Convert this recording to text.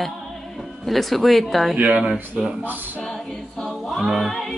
It looks a bit weird though. Yeah, I noticed that. I know.